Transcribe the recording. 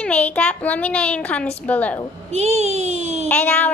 Makeup? Let me know in comments below. Yay! And our